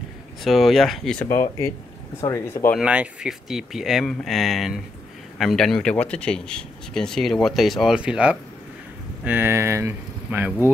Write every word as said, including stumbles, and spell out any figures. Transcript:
So yeah, it's about eight, sorry, it's about nine fifty P M and I'm done with the water change. As you can see, the water is all filled up and my wood.